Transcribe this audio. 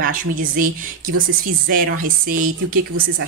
Embaixo me dizer que vocês fizeram a receita e o que que vocês